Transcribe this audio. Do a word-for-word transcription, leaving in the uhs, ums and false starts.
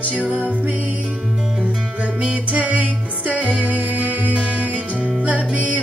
You love me. Let me take the stage. Let me.